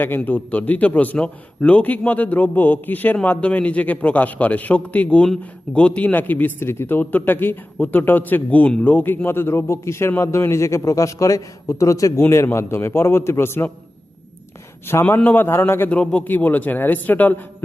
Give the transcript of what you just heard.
কিন্তু উত্তর। দ্বিতীয় প্রশ্ন, লৌকিক মতে দ্রব্য কিসের মাধ্যমে নিজেকে প্রকাশ করে? শক্তি, গুণ, গতি নাকি বিস্তৃতি? তো উত্তরটা কি? উত্তরটা হচ্ছে গুণ। লৌকিক মতে দ্রব্য কিসের মাধ্যমে নিজেকে প্রকাশ করে? উত্তর হচ্ছে গুণের মাধ্যমে। পরবর্তী প্রশ্ন, সামান্য বা ধারণাকে দ্রব্য কি বলেছেন? অ্যারিস্টটল,